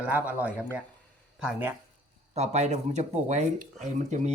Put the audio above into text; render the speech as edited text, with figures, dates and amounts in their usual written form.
ลาบอร่อยครับเนี่ย ผักเนี้ย ต่อไปเดี๋ยวผมจะปลูกไว้ไอ้มันจะมี